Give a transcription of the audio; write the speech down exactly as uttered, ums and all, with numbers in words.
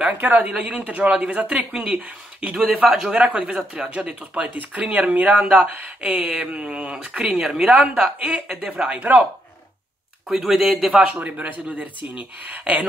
Anche ora di l'Inter gioca la difesa a tre, quindi i due De Fa giocherà con la difesa a tre, l'ha già detto Spalletti, Skriniar, Miranda e um, Skriniar, Miranda e De Vrij, però quei due De, De Faccio dovrebbero essere due terzini. Eh,